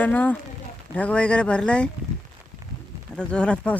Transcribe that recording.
ढग वगैरे भरलाय, आता जोरात पाऊस.